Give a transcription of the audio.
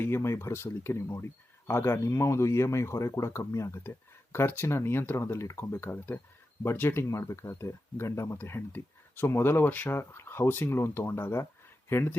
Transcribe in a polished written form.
EMI ಭರಿಸಲಿಕ್ಕೆ ನೀವು ನೋಡಿ. ಆಗ ನಿಮ್ಮ ಒಂದು EMI ಹೊರೆ ಕೂಡ ಕಮ್ಮಿ ಆಗುತ್ತೆ. ಖರ್ಚಿನ ನಿಯಂತ್ರಣದಲ್ಲಿ ಇಟ್ಕೊಬೇಕಾಗತ್ತೆ, ಬಡ್ಜೆಟಿಂಗ್ ಮಾಡಬೇಕಾಗತ್ತೆ ಗಂಡ ಮತ್ತು ಹೆಂಡತಿ. ಸೊ ಮೊದಲ ವರ್ಷ ಹೌಸಿಂಗ್ ಲೋನ್ ತೊಗೊಂಡಾಗ ಹೆಂಡತಿ.